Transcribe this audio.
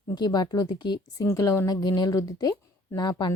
ఇంక ఈ బట్టలు ఉతికి సింక్లో ఉన్న గిన్నెలు రుద్దితే నా.